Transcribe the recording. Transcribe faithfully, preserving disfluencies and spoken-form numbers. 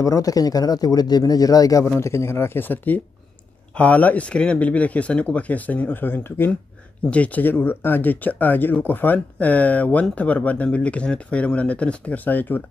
Barnoota keenya kanarratti walitti deebinee jirra. Egaa barnoota keenya kanarraa keessatti haala iskiriina bilbila keessanii quba keessaniin osoo hin tuqin jecha jedhu jecha jedhu qofaan wanta barbaadan bilbila keessanitti fayyadamuu dandeettan isitti agarsiisaa jechuudha.